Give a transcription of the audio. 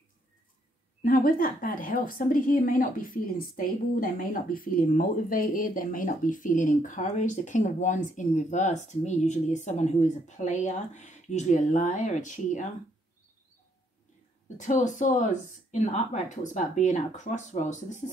Now, with that bad health, somebody here may not be feeling stable. They may not be feeling motivated. They may not be feeling encouraged. The King of Wands in reverse, to me, usually is someone who is a player, usually a liar, a cheater. The Two of Swords in the upright talks about being at a crossroads. So this is